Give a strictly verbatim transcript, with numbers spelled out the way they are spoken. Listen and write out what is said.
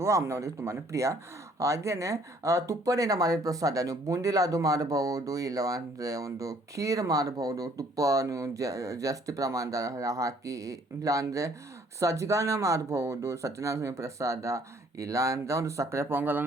ಅಮ್ಮನವರಿಗೆ ತುಂಬಾ ಪ್ರಿಯ. ಹಾಗೆಯೇ ತುಪ್ಪದಿಂದ ಮಾಡಿದ ಪ್ರಸಾದ ನೀವು ಬೂಂದಿ ಲಾಡು ಮಾಡಬಹುದು, ಇಲ್ಲವಂದರೆ ಒಂದು ಖೀರು ಮಾಡಬಹುದು, ತುಪ್ಪವನ್ನು ಜಾಸ್ತಿ ಪ್ರಮಾಣದಲ್ಲಿ ಹಾಕಿ. ಇಲ್ಲಾಂದರೆ ಸಜ್ಜಗನ ಮಾಡಬಹುದು, ಸತ್ಯನಾರಾಯಣ ಸ್ವಾಮಿ ಪ್ರಸಾದ. ಇಲ್ಲ ಅಂದರೆ ಒಂದು ಸಕ್ಕರೆ ಪೊಂಗಲನ್ನು.